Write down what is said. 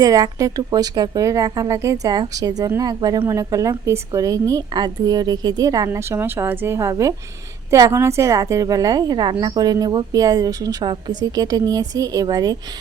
রাখটা একটু পরিষ্কার করে রাখা লাগে, যাই হোক সেজন্য একবারে মনে করলাম পিস করেই নিই আর ধুয়ে রেখে দিই, রান্নার সময় সহজেই হবে। তো এখন হচ্ছে রাতের বেলায় রান্না করে নেব। পেঁয়াজ রসুন সব কিছুই কেটে নিয়েছি। এবারে